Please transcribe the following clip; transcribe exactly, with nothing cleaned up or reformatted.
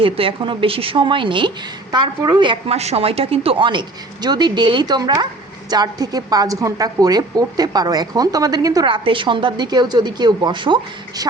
যেহেতু এখনও বেশি সময় নেই, তারপরেও এক মাস সময়টা কিন্তু অনেক। যদি ডেলি তোমরা চার থেকে পাঁচ ঘন্টা করে পড়তে পারো এখন, তোমাদের কিন্তু রাতে সন্ধ্যার দিকেও যদি কেউ বসো।